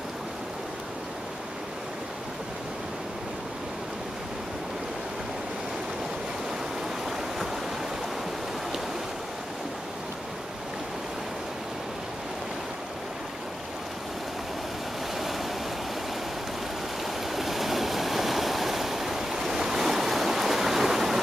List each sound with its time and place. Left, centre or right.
17.0 s stream: centre